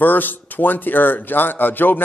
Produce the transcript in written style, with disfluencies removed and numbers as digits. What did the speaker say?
Verse 20, or Job.